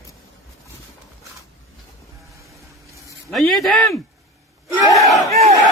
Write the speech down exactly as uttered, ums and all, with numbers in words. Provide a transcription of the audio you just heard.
Lei team.